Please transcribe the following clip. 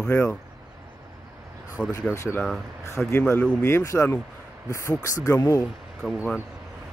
חודש גם של החגים הלאומיים שלנו, בפוקס גמור כמובן.